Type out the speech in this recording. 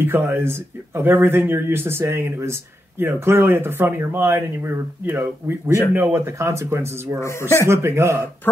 Because of everything you're used to saying, and it was, you know, clearly at the front of your mind, and we were, you know, we didn't know what the consequences were for slipping up.